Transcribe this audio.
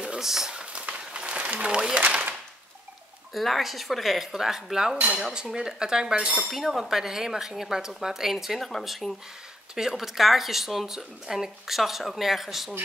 Mooie laarsjes voor de regen. Ik wilde eigenlijk blauwe, maar die hadden ze niet meer. Uiteindelijk bij de Scapino, want bij de Hema ging het maar tot maat 21. Maar misschien, tenminste op het kaartje stond, en ik zag ze ook nergens, stond